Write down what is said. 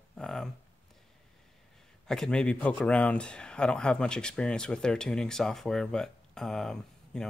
I could maybe poke around. I don't have much experience with their tuning software, but you know,